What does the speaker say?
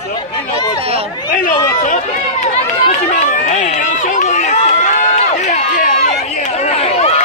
They know what's up. They know what's up. Put your mouth on it. There you go. Show them what it is. Yeah. All right.